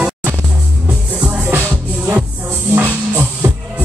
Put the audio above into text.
This is what it.